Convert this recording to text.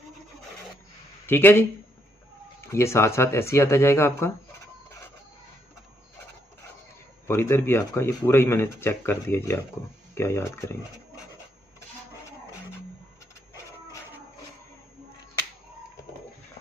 ठीक है जी। ये साथ साथ ऐसे ही आता जाएगा आपका, और इधर भी आपका ये पूरा ही मैंने चेक कर दिया जी, आपको क्या याद करेंगे।